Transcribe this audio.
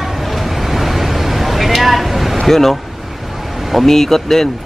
Yun, oh. Umiikot din.